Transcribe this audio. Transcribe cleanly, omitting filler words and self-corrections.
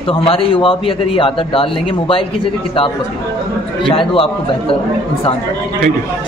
तो हमारे युवा भी अगर ये आदत डाल लेंगे, मोबाइल की जगह किताब पकड़े, शायद वो आपको बेहतर इंसान बनाए। Thank you.